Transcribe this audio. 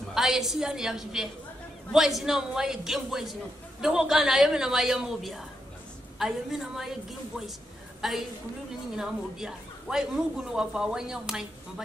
Ayɛ si ya ne yɛahwehwɛ boys na mo ayɛ game boys no. The whole Ghana ayɛ me na ma yɛ ma obiara. Ayɛ me na ma yɛ game boys. Ayɛ kululu ne nyinaa ma obiara. Wɔyɛ mugu no wɔfa wɔnyɛ hwan mba.